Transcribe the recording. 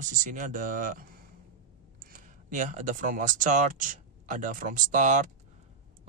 Di sini ada ini ya, ada from last charge, ada from start.